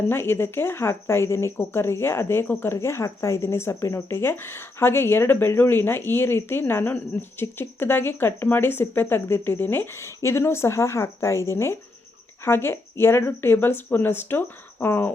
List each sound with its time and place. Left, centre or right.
0.1 s speech: left